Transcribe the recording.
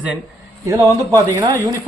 Design. இதில் வந்து பார்த்தீங்கன்னா யூனிஃபார்ம்.